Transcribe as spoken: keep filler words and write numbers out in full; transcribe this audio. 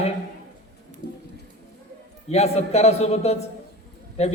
आहे. या सत्कारासोबतच. त्या.